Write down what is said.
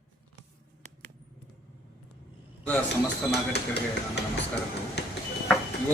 ಸಮಸ್ತ ನಾಗರಿಕರಿಗೆ ನನ್ನ ನಮಸ್ಕಾರಗಳು.